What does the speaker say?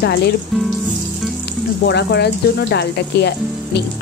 ডালের বড়া করার জন্য ডালটাকে।